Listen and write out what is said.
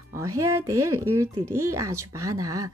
해야 될 일들이 아주 많아.